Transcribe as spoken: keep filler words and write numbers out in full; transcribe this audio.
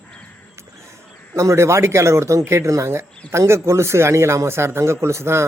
நம்மளுடைய வாடிக்கையாளர் ஒருத்தவங்க கேட்டிருந்தாங்க, தங்க கொலுசு அணியலாமா சார், தங்க கொலுசு தான்.